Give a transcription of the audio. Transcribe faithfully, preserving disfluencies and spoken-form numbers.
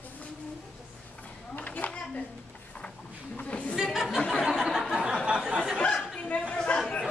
It happened. Remember.